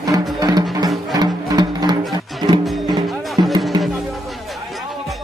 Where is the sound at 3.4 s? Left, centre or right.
Centre.